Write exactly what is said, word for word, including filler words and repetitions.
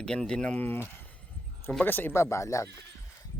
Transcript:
Lagyan din ng, kumbaga sa iba, balag.